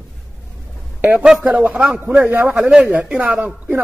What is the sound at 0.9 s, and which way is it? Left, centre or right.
Speech, right.